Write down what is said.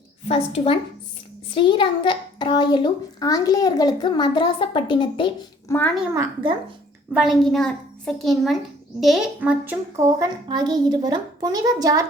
First one, ஸ்ரீரங்கராயலு ஆங்கிலேயர்களுக்கு மதராசப்பட்டினத்தை மானியமாக வழங்கினார். செகண்ட் ஒன், டே மற்றும் கோகன் ஆகிய இருவரும் புனித ஜார்ஜ்.